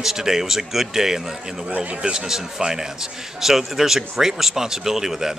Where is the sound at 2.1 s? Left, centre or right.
Centre.